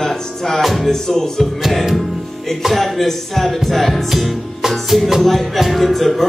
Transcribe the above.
Knots tied in the souls of men, in cavernous habitats, sing the light back into burning.